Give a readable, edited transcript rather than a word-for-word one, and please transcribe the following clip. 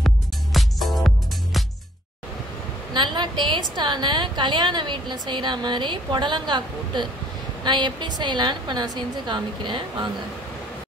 நல்லா டேஸ்டான கல்யாண வீட்டில் செய்கிற மாதிரி புடலங்காய் கூட்டு நான் எப்படி செய்யலான்னு இப்போ நான் செஞ்சு காமிக்கிறேன் வாங்க.